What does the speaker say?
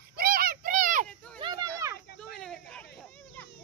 Free hit, free hit.